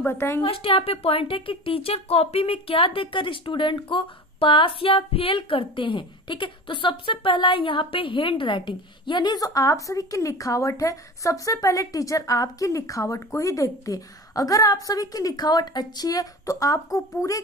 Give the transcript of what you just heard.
बताएंगे। फर्स्ट यहाँ पे पॉइंट है कि टीचर कॉपी में क्या देखकर स्टूडेंट को पास या फेल करते हैं। ठीक है, तो सबसे पहला यहाँ पे हैंड राइटिंग, यानी जो आप सभी की लिखावट है, सबसे पहले टीचर आपकी लिखावट को ही देखते हैं। अगर आप सभी की लिखावट अच्छी है तो आपको पूरे